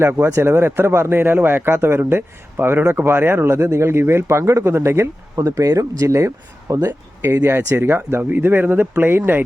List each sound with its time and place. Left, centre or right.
0.0 s speech: right
0.3 s speech: right